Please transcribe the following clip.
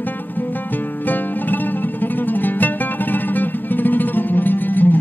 (no speech)